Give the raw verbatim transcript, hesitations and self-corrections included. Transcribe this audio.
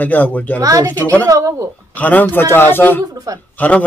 Nagaa wal jaalatee jiru kana Maaliif dhiiroo gogo? Kanaan facaasaa Dhufan. Kanaan.